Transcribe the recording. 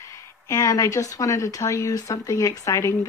And I just wanted to tell you something exciting.